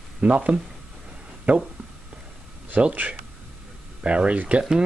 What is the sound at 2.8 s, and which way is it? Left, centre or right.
Speech, right.